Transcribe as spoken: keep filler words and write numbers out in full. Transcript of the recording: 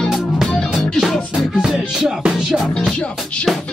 Geschlossene Gesellschaft, schaft, schaft, schaft.